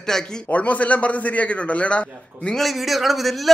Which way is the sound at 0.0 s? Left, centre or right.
Centre.